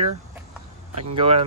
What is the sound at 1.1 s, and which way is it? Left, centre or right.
Speech, centre.